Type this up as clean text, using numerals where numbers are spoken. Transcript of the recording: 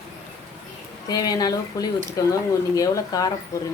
தேவையான அளவு புளி ஊற்றிக்கோங்க. நீங்கள் எவ்வளோ காரம் போடுறீங்க.